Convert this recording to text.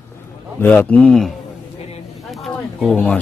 Lihat. Oh,